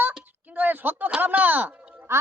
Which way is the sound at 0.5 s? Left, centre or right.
Right.